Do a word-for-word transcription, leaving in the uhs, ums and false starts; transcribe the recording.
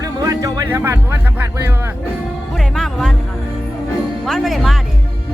เรื่องเมื่อวานเจ้าไม่ได้สัมผัสเมื่อวานสัมผัสไม่ได้มา ผู้ใดมาเมื่อวานค่ะ วานไม่ได้มาเด้